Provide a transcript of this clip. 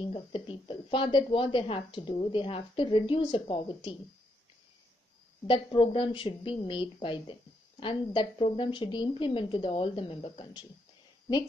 Of the people. For that, what they have to do, they have to reduce the poverty. That program should be made by them and that program should be implemented to all the member country. Next.